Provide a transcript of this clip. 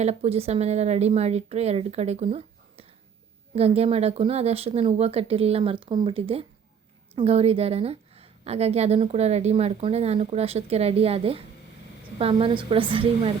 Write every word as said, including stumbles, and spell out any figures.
ಎಲ್ಲ ಪೂಜೆ ಸಾಮಾನೆಲ್ಲ ರೆಡಿ ಮಾಡಿಟ್ರು ಎರಡು ಕಡೆಗೂ ಗಂಗೆ ಮಾಡೋಕ್ಕೂ. ಅದಷ್ಟೊತ್ತು ನಾನು ಹೂವು ಕಟ್ಟಿರಲಿಲ್ಲ, ಮರ್ತ್ಕೊಂಡ್ಬಿಟ್ಟಿದ್ದೆ ಗೌರಿ ದಾರನ. ಹಾಗಾಗಿ ಅದನ್ನು ಕೂಡ ರೆಡಿ ಮಾಡಿಕೊಂಡೆ. ನಾನು ಕೂಡ ಅಷ್ಟೊತ್ತಿಗೆ ರೆಡಿ ಆದೆ. ಸ್ವಲ್ಪ ಅಮ್ಮನೂ ಕೂಡ ಸರಿ ಮಾಡಿ.